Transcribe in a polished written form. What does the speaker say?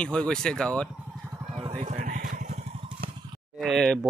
হৈ গৈছে গাঁৱত আৰু সেইকাৰণে।